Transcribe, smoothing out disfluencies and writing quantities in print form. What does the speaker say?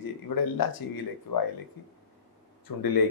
ഇവിടെ എല്ലാ ചെവിയിലേക്ക്, വായിലേക്ക്, ചുണ്ടിലേക്ക്.